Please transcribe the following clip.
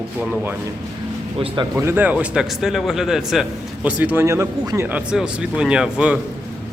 Плануванні. Ось так виглядає, ось так стеля виглядає. Це освітлення на кухні, а це освітлення в